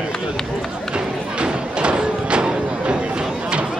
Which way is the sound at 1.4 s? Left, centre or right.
Right.